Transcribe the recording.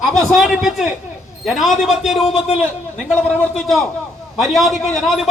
അവസാനിപ്പിച്ച് ജനാധിപത്യ രൂപത്തിൽ നിങ്ങൾ പ്രവർത്തിച്ചോ. മര്യാദയ്ക്ക് ജനാധിപത്യ.